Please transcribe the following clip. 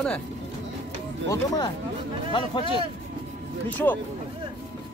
Qani? Bo'ldimi? Qani qoching. Mishok.